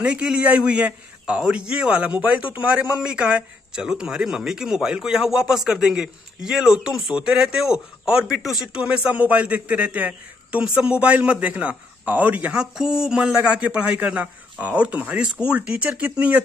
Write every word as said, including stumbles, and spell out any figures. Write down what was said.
के लिए आई हुई है। और ये वाला मोबाइल तो तुम्हारे मम्मी का है, चलो तुम्हारी मम्मी के मोबाइल को यहाँ वापस कर देंगे। ये लो, तुम सोते रहते हो और बिट्टू सिट्टू हमेशा मोबाइल देखते रहते हैं, तुम सब मोबाइल मत देखना और यहाँ खूब मन लगा के पढ़ाई करना। और तुम्हारी स्कूल टीचर कितनी।